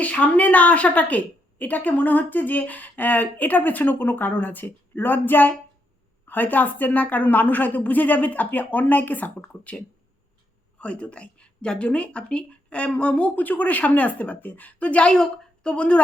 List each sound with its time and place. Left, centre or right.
0.0 s a woman's voice: left
10.8 s a woman's voice: centre